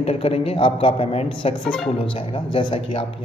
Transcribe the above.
Enter करेंगे, आपका payment successful हो जाएगा, जैसा कि आप।